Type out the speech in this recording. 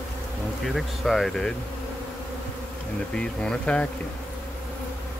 Don't get excited, and the bees won't attack you.